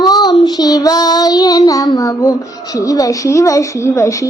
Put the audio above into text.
ஓம் சிவாய நம ஓம் சிவ சிவ சிவ.